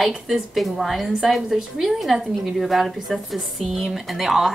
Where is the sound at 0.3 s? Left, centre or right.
Centre.